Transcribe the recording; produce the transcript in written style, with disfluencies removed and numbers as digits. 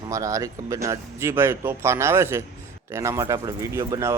અમારા હરિકબેનના હજીભાઈ તોફાન આવે છે, તો એના માટે આપણે વિડીયો બનાવવા.